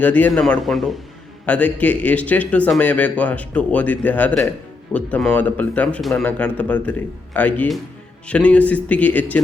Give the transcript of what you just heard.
ನಿಗದಿಯನ್ನು ಮಾಡಿಕೊಂಡು ಅದಕ್ಕೆ ಎಷ್ಟೆಷ್ಟು ಸಮಯ ಬೇಕೋ ಅಷ್ಟು ಓದಿದ್ದೆ ಆದರೆ ಉತ್ತಮವಾದ ಫಲಿತಾಂಶಗಳನ್ನು ಕಾಣ್ತಾ ಬರ್ತೀರಿ. ಹಾಗೆಯೇ ಶನಿಯು ಶಿಸ್ತಿಗೆ ಹೆಚ್ಚಿನ.